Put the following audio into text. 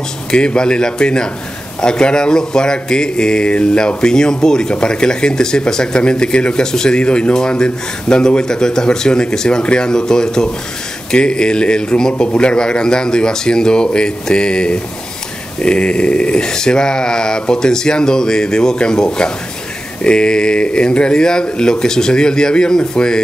Que vale la pena aclararlos para que la opinión pública, para que la gente sepa exactamente qué es lo que ha sucedido y no anden dando vuelta a todas estas versiones que se van creando, todo esto que el rumor popular va agrandando y va haciendo, se va potenciando de boca en boca. En realidad lo que sucedió el día viernes fue